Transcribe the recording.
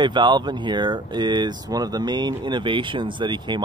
Valvin here is one of the main innovations that he came